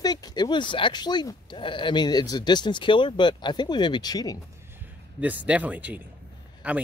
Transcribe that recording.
Think it was actually, I mean, it's a distance killer, but I think we may be cheating. This is definitely cheating.